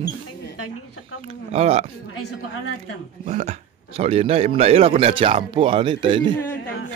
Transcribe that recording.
Ala. So'elinay, mana ira ko niya ciampo ani tayni.